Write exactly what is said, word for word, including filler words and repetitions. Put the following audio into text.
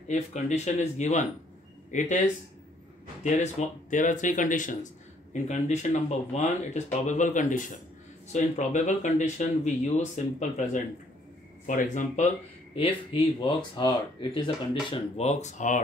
If condition is given, it is there is there are three conditions. In condition number one, it is probable condition. So in probable condition, we use simple present. For example, if he works hard, it is a condition, works hard.